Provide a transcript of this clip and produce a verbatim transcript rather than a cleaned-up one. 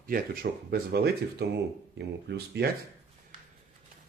п'ять очок без валетів, тому йому плюс п'ять.